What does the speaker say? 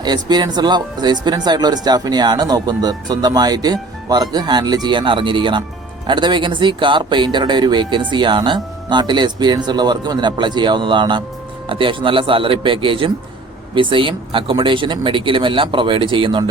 Experience ആയിട്ടുള്ള ഒരു സ്റ്റാഫിനെയാണ് നോക്കുന്നത്. സ്വന്തമായിട്ട് വർക്ക് ഹാൻഡിൽ ചെയ്യാൻ അറിഞ്ഞിരിക്കണം. അടുത്ത വേക്കൻസി കാർ പെയിന്ററുടെ ഒരു വേക്കൻസിയാണ്. നാട്ടിലെ എക്സ്പീരിയൻസ് ഉള്ളവർക്കും ഇതിന് അപ്ലൈ ചെയ്യാവുന്നതാണ്. അത്യാവശ്യം നല്ല സാലറി പാക്കേജും വിസയും അക്കോമഡേഷനും മെഡിക്കലും എല്ലാം പ്രൊവൈഡ് ചെയ്യുന്നുണ്ട്.